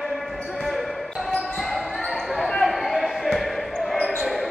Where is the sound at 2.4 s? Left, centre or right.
Centre.